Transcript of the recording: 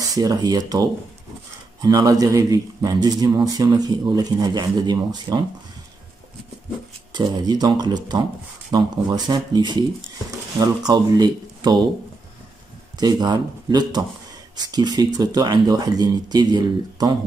C راه هي tau. هنا la dérivée ما عندوش dimension، ولكن هذه عندها dimension حتى هادي، donc le temps. Donc on va simplifier، غنلقاو بلي tau égal le temps، ce qui fait que tau عندها واحد l'unité ديال ال temps.